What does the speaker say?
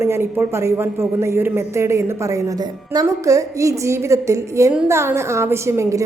ഞാൻ ഇപ്പോൾ പറയുവാൻ പോകുന്ന ഈ ഒരു മെത്തേഡ് എന്ന് പറയുന്നത്. നമുക്ക് ഈ ജീവിതത്തിൽ എന്താണ് ആവശ്യമെങ്കിലും